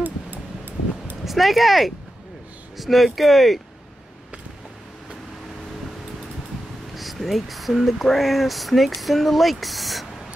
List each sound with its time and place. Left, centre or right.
0.0 s a sound: right
1.2 s speech: centre
7.0 s speech: centre